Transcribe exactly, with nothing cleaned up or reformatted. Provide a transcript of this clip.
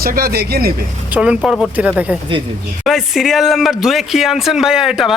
সেটা দেখিয়ে নেবে। চলুন পরবর্তীটা দেখাই। জি জি জি। ভাই, সিরিয়াল নাম্বার দুয়ে কি আনছেন ভাইয়া এটা?